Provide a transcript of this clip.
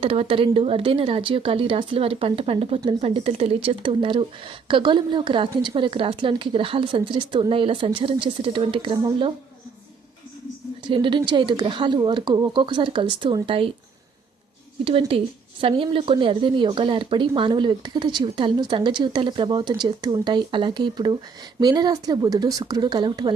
తర్వాత రెండు అరుదైన రాజయోగాలు ఈ రాశుల వారి పంట పండబోతుందని పండితులు తెలియజేస్తూ ఉన్నారు. ఖగోళంలో ఒక రాశి నుంచి మరొక రాశిలోనికి గ్రహాలు సంచరిస్తూ ఉన్నాయి. ఇలా సంచారం చేసేటటువంటి క్రమంలో 2 నుంచి 5 గ్రహాలు వరకు ఒక్కొక్కసారి కలుస్తూ ఉంటాయి. ఇటువంటి సమయంలో కొన్ని అరుదైన యోగాలు ఏర్పడి మానవుల వ్యక్తిగత జీవితాలను, సంఘ జీవితాలను ప్రభావితం చేస్తూ ఉంటాయి. అలాగే ఇప్పుడు మీనరాశిలో బుధుడు, శుక్రుడు కలవటం వల్ల.